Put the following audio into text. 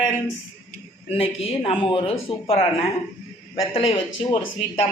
Friends, இன்றைக்கி நம்ம ஒரு சூப்பரான வெத்தலை வச்சு ஒரு ஸ்வீட் தான்.